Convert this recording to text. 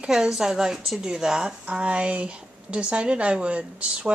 Because I like to do that, I decided I would